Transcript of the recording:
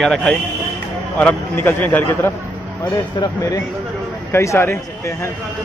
वगैरह खाई और अब निकल चुके हैं घर की तरफ। और इस तरफ मेरे कई सारे सकते हैं।